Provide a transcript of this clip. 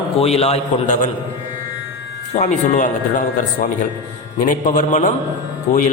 கோயிலாய் கொண்டவன். சுவாமி சொல்லுவாங்க, திருநாவுக்கரசு சுவாமிகள், நினைப்பவர் மனம் கோயில்.